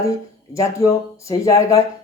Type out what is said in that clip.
জাতীয় সেই জায়গায়।